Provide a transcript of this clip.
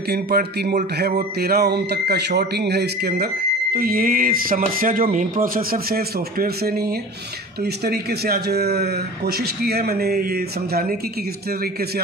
3.3 volt है वो 13 ओम तक का शॉर्टिंग है इसके अंदर। तो ये समस्या जो मेन प्रोसेसर से है, सॉफ्टवेयर से नहीं है। तो इस तरीके से आज कोशिश की है मैंने ये समझाने की कि किस तरीके से।